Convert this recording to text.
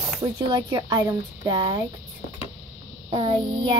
Would you like your items bagged? Yeah.